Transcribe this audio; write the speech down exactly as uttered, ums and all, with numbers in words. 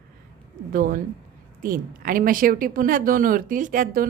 दोन, तीन आणि मग शेवटी पुन्हा दोन उरतील, त्यात दोन.